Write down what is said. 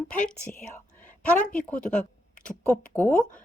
팔찌예요. 파란 핀 코드가 두껍고